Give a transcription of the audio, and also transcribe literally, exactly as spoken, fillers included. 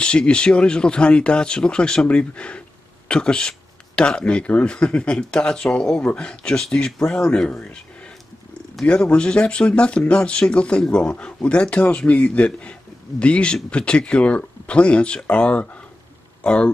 See, you see all these little tiny dots? It looks like somebody took a dot maker and made dots all over just these brown areas. The other ones, there's absolutely nothing, not a single thing growing. Well, that tells me that these particular plants are, are